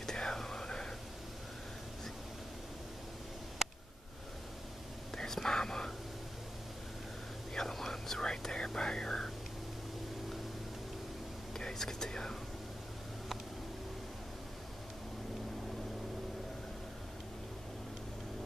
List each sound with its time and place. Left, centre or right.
0.0 s whispering: centre
5.1 s whispering: centre
7.5 s whispering: centre
11.5 s whispering: centre